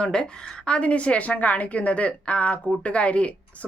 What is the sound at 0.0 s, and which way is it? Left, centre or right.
A woman's voice, left.